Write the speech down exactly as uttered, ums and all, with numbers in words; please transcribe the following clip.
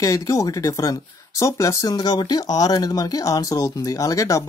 ఐదుకి ఒకటి difference. So plus ఉంది కాబట్టి ఆరు అనేది మనకి ఆన్సర్ అవుతుంది. అలాగే డెబ్బై.